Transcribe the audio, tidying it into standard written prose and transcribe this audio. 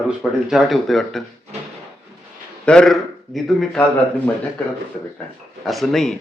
आरुष पाटील चहा ठेवतोय वाटतं. तर दिदू, मी काल रात्री मजा करत होतो बेटा, असं नाही.